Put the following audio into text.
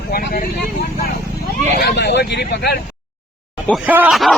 ગીરી પકડ.